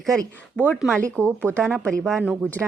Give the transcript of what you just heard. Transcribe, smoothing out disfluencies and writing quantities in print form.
કરી બોટ માલિકો પોતાના પરિવારનું ગુજરાન.